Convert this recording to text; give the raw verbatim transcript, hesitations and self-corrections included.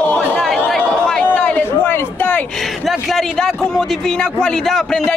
Traigo wild style, es wild style. La claridad como divina cualidad. Prende.